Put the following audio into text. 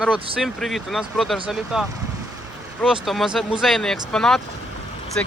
Народ, всім привіт! У нас продаж заліта. Просто музейний експонат. Це